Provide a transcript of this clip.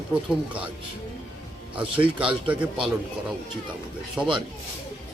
প্রথম কাজ, আর সেই কাজটাকে পালন করা উচিত আমাদের সবারই।